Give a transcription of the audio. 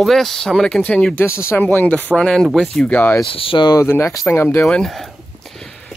This, I'm going to continue disassembling the front end with you guys. So the next thing I'm doing